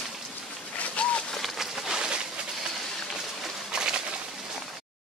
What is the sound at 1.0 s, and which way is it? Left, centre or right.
Bird, left.